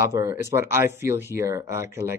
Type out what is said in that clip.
Lover is what I feel here, collective.